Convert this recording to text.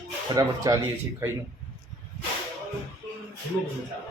ફટાફટ ચાલીએ છીએ ખાઈને.